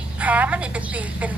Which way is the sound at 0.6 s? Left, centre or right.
Right.